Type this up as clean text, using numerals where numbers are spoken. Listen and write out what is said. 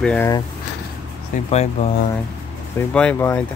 Bear. Say bye-bye. Say bye-bye.